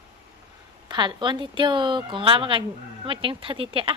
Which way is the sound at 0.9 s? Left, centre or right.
Centre.